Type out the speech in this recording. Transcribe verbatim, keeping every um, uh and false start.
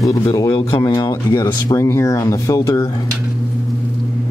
A little bit of oil coming out. You got a spring here on the filter.